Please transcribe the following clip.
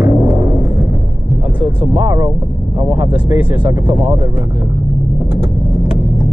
Until tomorrow, I won't have the space here so I can put my other rims in.